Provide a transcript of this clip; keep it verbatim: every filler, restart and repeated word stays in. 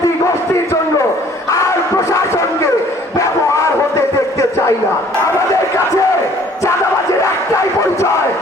গোষ্ঠীর জন্য আর প্রশাসনকে ব্যবহার হতে দেখতে চাই না। আমাদের কাছে চাঁদাবাজের একটাই পরিচয়।